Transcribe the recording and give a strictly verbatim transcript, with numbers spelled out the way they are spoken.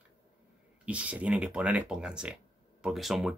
Y si se tienen que exponer, expónganse, porque son muy